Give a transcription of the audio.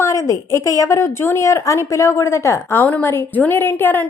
మారింది. ఇక ఎవరు జూనియర్ అని పిలవకూడదట. అవును మరి, జూనియర్ ఎన్టీఆర్.